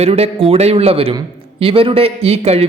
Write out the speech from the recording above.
ഇവരുടെ കൂടെയുള്ളവരും ഇവരുടെ ഈ കഴിവ്.